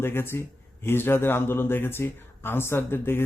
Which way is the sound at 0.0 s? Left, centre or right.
Left.